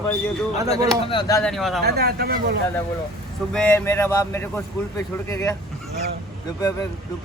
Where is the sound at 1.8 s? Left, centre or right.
Right.